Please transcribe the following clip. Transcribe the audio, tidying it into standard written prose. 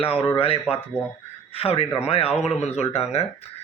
எல்லாம் ஒரு ஒரு வேலையை பார்த்துப்போம் அப்படின்ற மாதிரி அவங்களும் வந்து சொல்லிட்டாங்க.